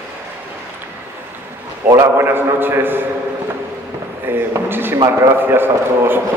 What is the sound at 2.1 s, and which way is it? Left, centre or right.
Speech, right.